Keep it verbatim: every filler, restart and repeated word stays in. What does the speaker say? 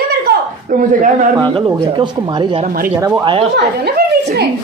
मेरे को। तो मुझे क्या मार पागल हो गया क्या? उसको मारे जा रहा मारे जा रहा वो आया उसको। ना फिर बीच में।